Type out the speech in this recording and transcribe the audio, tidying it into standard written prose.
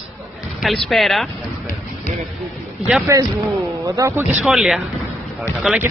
Καλησπέρα. Για πες μου, εδώ ακούω και σχόλια.